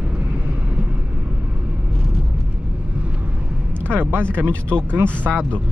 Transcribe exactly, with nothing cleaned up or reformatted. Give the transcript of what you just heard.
Cara, eu basicamente estou cansado.